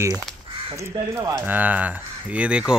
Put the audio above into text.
खरीदारी ना भाई. हाँ, ये देखो.